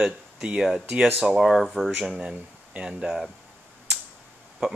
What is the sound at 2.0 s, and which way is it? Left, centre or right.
Speech, centre.